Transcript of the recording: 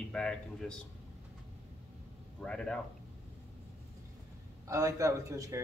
Feedback and just write it out. I like that with Coach Carey.